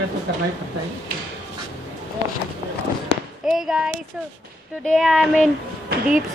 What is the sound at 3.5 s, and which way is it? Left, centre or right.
Speech, centre.